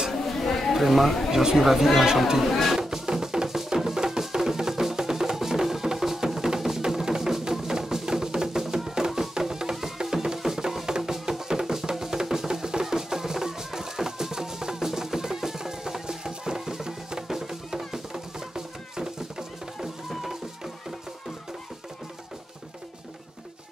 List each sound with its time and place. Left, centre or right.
0.1 s a sound: centre
0.7 s speech: centre
1.3 s speech: centre
2.7 s music: centre
20.1 s music: centre